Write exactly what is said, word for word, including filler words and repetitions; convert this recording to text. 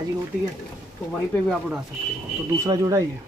होती है तो वहीं पे भी आप उड़ा सकते हो। तो दूसरा जोड़ा ये।